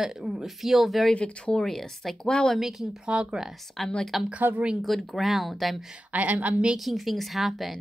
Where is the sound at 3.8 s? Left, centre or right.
Centre.